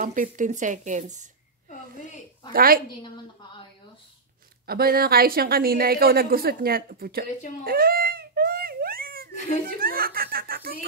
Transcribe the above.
Ang 15 seconds. Ay! Hindi naman nakaayos. Abay, nakayos siyang kanina. Ikaw nagusot niya. Pucha. Diretso mo. Diretso mo.